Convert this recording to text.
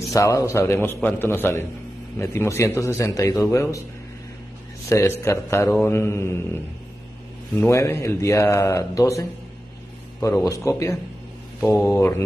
Sábado sabremos cuánto nos sale. Metimos 162 huevos, se descartaron 9 el día 12 por ovoscopia, por